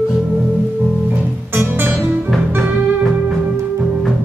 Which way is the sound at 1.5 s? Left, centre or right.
Right.